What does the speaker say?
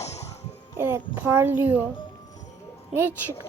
Evet, parlıyor. Ne çıktı?